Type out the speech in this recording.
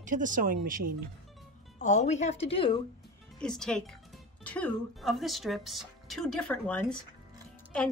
To the sewing machine. All we have to do is take two of the strips, two different ones, and